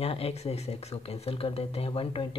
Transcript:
यहाँ x x x को cancel कर देते हैं। 120।